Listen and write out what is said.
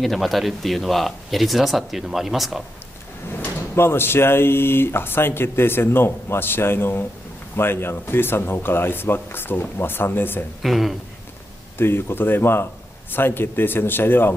でも当たるっていうのはやりづらさっていうのもありますか？試合、3位決定戦の、試合の前にクリスさんの方からアイスバックスと、3連戦ということで、3位決定戦の試合では。